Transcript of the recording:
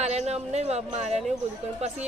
માર્યા ને અમને માર્યા ને એવું બધું કર્યું. પછી.